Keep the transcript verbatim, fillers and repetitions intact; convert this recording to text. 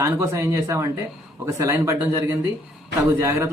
దానికోసం ఏం చేసామంటే ఒక సెలైన్ పెట్టడం జరిగింది. తగు జాగ్రత్తలు.